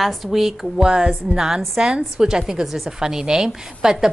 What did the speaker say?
Last week was Nonsense, which I think is just a funny name, but the